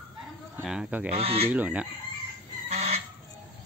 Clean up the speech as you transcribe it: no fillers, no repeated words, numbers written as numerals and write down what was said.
Đó, có rễ xuống dưới luôn đó.